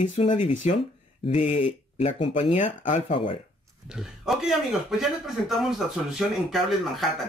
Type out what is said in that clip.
Es una división de la compañía AlphaWire. Ok amigos, pues ya les presentamos la solución en cables Manhattan.